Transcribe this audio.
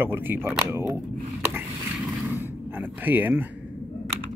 Struggle to keep up with it all. And a PM.